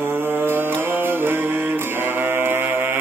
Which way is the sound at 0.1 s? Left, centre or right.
Right.